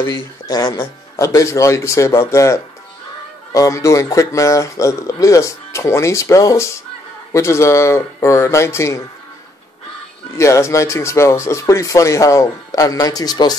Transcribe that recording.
Heavy, and that's basically all you can say about that. Doing quick math, I believe that's 20 spells, which is or 19. Yeah, that's 19 spells. It's pretty funny how I have 19 spells.